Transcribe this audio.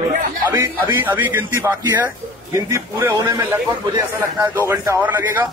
अभी गिनती बाकी है। गिनती पूरे होने में लगभग मुझे ऐसा लगता है 2 घंटा और लगेगा।